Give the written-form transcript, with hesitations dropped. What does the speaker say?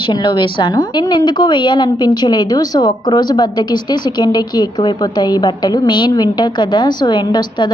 మిషన్లో వేసాను. నిన్న ఎందుకో వేయాలనిపించలేదు. సో ఒక్కరోజు బద్దకిస్తే సెకండ్ డేకి ఎక్కువైపోతాయి బట్టలు. మెయిన్ వింటర్ కదా, సో ఎండ వస్తుందో.